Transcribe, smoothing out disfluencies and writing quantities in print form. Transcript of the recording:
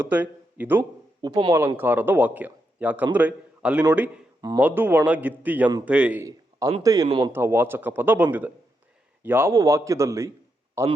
ಇದು ಉಪಮಾಲಂಕಾರದ ವಾಕ್ಯ. ಯಾಕಂದ್ರೆ ಅಲ್ಲಿ ನೋಡಿ, ಮಧುವಣಗಿತ್ತಿಯಂತೆ, ಅಂತೆ ಎನ್ನುವಂತಹ ವಾಚಕ ಪದ ಬಂದಿದೆ. ಯಾವ ವಾಕ್ಯದಲ್ಲಿ?